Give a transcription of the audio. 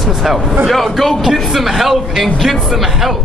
Some help. Yo, go get some help and get some help.